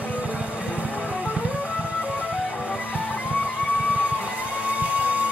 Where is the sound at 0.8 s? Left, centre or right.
Right.